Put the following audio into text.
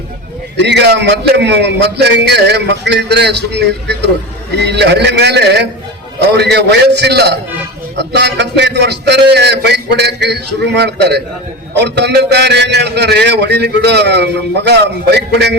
ಈಗ ಮೊದ್ಲೇ ಮೊದ್ಲೇ ಹಿಂಗೆ ಮಕ್ಕಳಿದ್ರೆ ಸುಮ್ನೆ ಇರ್ತಿದ್ರು. ಇಲ್ಲಿ ಹಳ್ಳಿ ಮೇಲೆ ಅವರಿಗೆ ವಯಸ್ಸಿಲ್ಲ, 14-15 ವರ್ಷದರೆ ಬೈಕ್ ಹೊಡೆಯಕ್ಕೆ ಶುರು ಮಾಡ್ತಾರೆ. ಅವ್ರ ತಂದೆ ತಾಯಿ ಏನ್ ಹೇಳ್ತಾರೆ, "ಹೊಡಿಲಿ ಬಿಡು, ನಮ್ ಮಗ ಬೈಕ್ ಹೊಡೆಯಂಗ."